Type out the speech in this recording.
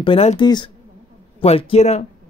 Penaltis, cualquiera.